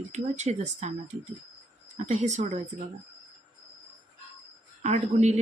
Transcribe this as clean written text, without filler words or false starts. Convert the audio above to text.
किंवा छेदस्थानात येतील. आता हे सोडवायचं बघा. 8 गुणिले.